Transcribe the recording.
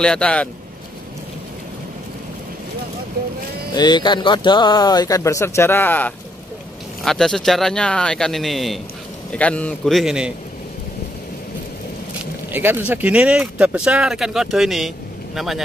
Kelihatan. Ikan kodo, ikan bersejarah. Ada sejarahnya ikan ini. Ikan gurih ini. Ikan segini nih udah besar ikan kodo ini namanya.